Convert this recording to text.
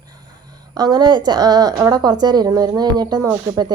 അങ്ങനെ അവിടെ കുറച്ച് നേരം ഇരുന്ന് കഴിഞ്ഞിട്ട് നോക്കിയപ്പോഴത്തേക്ക്.